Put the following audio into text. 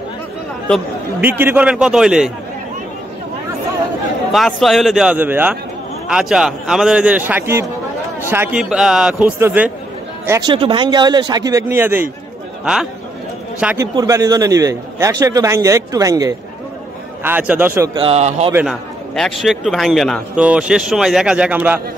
তো বিক্রি করবেন কত হইলে? 5-6 হলে দেওয়া যাবে। হ্যাঁ, আচ্ছা, আমাদের এই যে সাকিব খুঁজতেছে, 100 একটু ভাঙ্গা হইলে সাকিব এক নিয়ে দেই। হ্যাঁ, সাকিব কুরবানির জন্য নিবে, 100 একটু ভাঙ্গে, একটু ভাঙ্গে। আচ্ছা দর্শক, হবে না, 100 একটু ভাঙবে না। তো শেষ সময় দেখা যাক আমরা।